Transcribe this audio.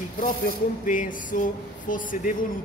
Il proprio compenso fosse devoluto.